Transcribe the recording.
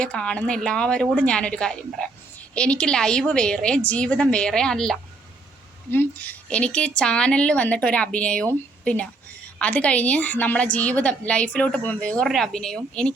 കാണുന്ന എല്ലാവരോടും ഞാനൊരു കാര്യം പറയാം. എനിക്ക് ലൈവ് വേറെ, ജീവിതം വേറെ അല്ല. എനിക്ക് ചാനലിൽ വന്നിട്ടൊരു അഭിനയവും പിന്നെ അത് കഴിഞ്ഞ് നമ്മളെ ജീവിതം ലൈഫിലോട്ട് പോകുമ്പോൾ വേറൊരു അഭിനയവും എനിക്ക്.